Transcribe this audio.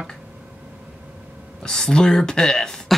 A Slurpuff.